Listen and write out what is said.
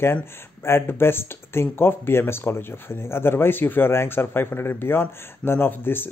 Can at best think of BMS College of Engineering. Otherwise, if your ranks are 500 and beyond, none of this.